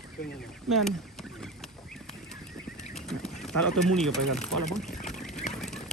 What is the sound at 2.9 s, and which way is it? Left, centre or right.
Speech, centre.